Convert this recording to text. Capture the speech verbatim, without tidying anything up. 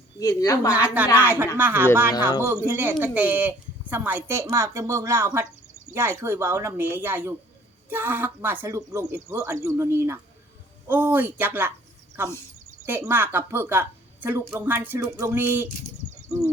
เย็นแล้ว ปู่ย่าตานายพัดมาหาบ้านหาเมืองที่แรกก็แต่สมัยเตะมาแต่เมืองลาวพัดยายเคยเว้านำแม่ยายอยู่ จักมาสรุปลงไอ้เพ้ออันอยู่นนี้นะ โอ้ยจักละคำเตะมากับเพ้อกะสรุปลงหันสรุปลงนี้ อืม